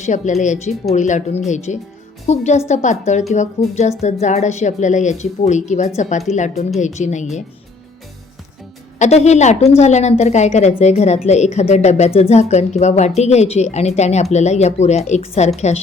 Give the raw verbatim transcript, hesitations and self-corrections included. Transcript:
आपल्याला याची पोळी लाटून घ्यायची. खूप जास्त पातळ किंवा खूप जास्त जाड अशी आपल्याला याची पोळी किंवा चपाती लाटून घ्यायची नाहीये. आता हे लाटून झाल्यानंतर काय करायचं आहे, घरातलं एखादं डब्याचं झाकण किंवा वाटी घ्यायची आणि त्याने आपल्याला या पुऱ्या एकसारख्या.